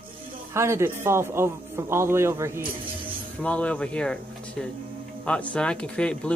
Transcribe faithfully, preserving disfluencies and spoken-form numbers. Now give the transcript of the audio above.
How did it fall over from all the way over here? From all the way over here to... Uh, so I can create blue.